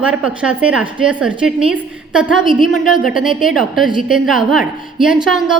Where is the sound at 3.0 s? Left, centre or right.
Centre.